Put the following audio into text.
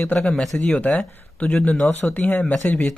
एक तरह का मैसेज ही होता है। तो जो नर्व्स होती हैं मैसेज भेजती।